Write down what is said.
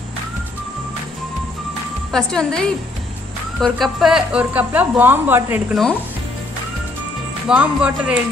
First வந்து ஒரு கப்பில் வார்ம் வாட்டர் எடுக்கணும். Warm water.